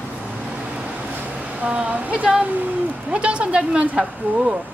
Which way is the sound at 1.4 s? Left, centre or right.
Right.